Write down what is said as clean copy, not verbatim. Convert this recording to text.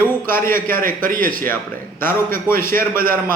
એવું કાર્ય ક્યારે કરીએ છીએ આપણે? ધારો કે કોઈ શેર બજારમાં.